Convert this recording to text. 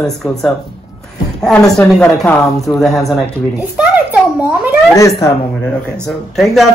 School. So understanding gonna come through the hands-on activity. Is that a thermometer? It is thermometer. Okay, so take that.